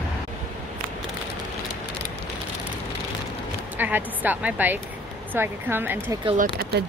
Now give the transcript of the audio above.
I had to stop my bike so I could come and take a look at the